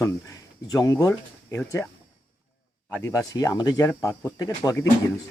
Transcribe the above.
জঙ্গল এ হচ্ছে আদিবাসী আমাদের যারা প্রত্যেকের প্রাকৃতিক জিনিস।